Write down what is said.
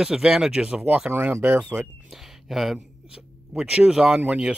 Disadvantages of walking around barefoot. With shoes on, when you